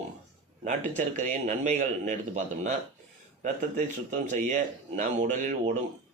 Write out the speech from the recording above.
நாட்டு சர்க்கரையின் நன்மைகள் எடுத்து பார்த்தோம்னா, இரத்தத்தை சுத்தம் செய்ய, நாம் உடலில் ஓடும்.